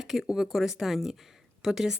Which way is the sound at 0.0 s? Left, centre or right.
Centre.